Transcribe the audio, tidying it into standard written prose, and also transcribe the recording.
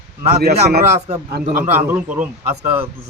না দিলে আমরা আজকে আমরা আন্দোলন করুম আজকে।